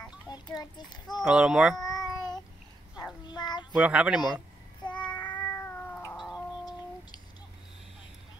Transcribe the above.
A little more? We don't have any more.